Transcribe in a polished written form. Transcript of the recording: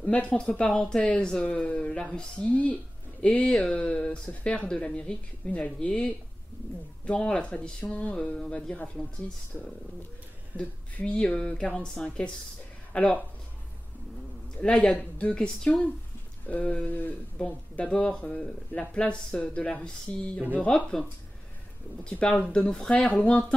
Mettre entre parenthèses la Russie et se faire de l'Amérique une alliée dans la tradition, on va dire, atlantiste depuis 1945. Alors, là, il y a deux questions. Bon, d'abord, la place de la Russie en Europe. Tu parles de nos frères lointains.